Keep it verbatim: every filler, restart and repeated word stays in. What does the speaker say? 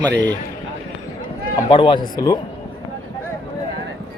మరి కంపాడు వాసస్సులు.